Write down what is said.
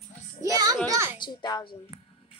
Yeah, I'm done. 2,000.